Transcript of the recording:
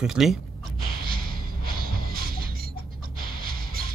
Quickly.